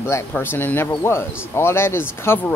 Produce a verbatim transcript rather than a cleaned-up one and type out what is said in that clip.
Black person and never was. All that is cover.